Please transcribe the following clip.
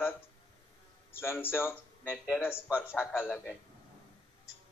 स्वयंसेवक ने टेरेस पर शाखा लगाई।